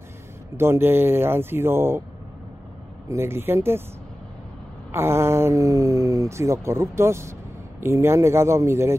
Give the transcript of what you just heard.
Donde han sido negligentes, han sido corruptos y me han negado mi derecho.